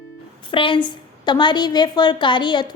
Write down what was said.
friends, તમારી wafer કાળી અથવા